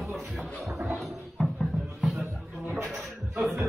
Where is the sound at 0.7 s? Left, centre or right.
Right.